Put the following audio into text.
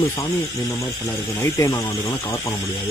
சாமி இந்த மாதிரி சிலை இருக்குது. நைட் டைம் நாங்கள் வந்துருக்கோம்னா கவர் பண்ண முடியாது.